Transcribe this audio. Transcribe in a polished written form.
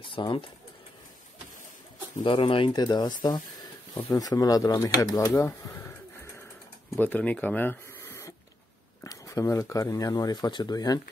Interesant. Dar înainte de asta avem femela de la Mihai Blaga, bătrânica mea, o femelă care în ianuarie face 2 ani.